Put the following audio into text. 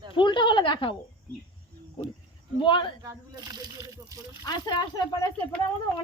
ফুলটা হলে দেখাবো। আসে আসে পারে আসে পরে আমাদের।